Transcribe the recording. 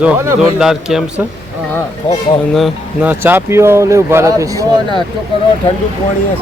જો, જોરદાર કેમ્પ છે. અને ના ચા પીવા લે ઉભા રહે. નાસ્તો કરો, ઠંડુ પાણી.